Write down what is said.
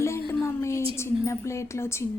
ఏంటి మమ్మీ, చిన్న ప్లేట్లో చిన్న.